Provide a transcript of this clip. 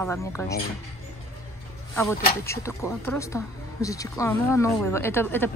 Мне кажется. Новый. А вот это что такое? Просто затекло. Ну, новый. Это.